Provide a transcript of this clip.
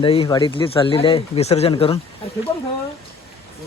मंडळी वाडीतली चाललेली आहे विसर्जन करून.